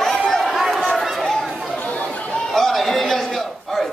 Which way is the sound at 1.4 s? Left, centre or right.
Centre.